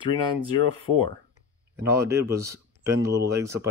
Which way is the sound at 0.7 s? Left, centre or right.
Centre.